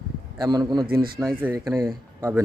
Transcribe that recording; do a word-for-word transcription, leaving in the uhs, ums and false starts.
এমন কোনো জিনিস নাই যে এখানে পাবেন।